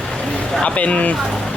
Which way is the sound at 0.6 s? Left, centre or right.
Left.